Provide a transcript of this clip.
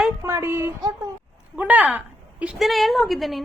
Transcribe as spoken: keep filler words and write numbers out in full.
Like ಮಾಡಿ. ಗುಂಡ, ಇಷ್ಟು ದಿನ ಎಲ್ಲಿ ಹೋಗಿದ್ದೆ ನೀನು?